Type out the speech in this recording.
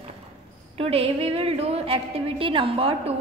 Today we will do activity number 2.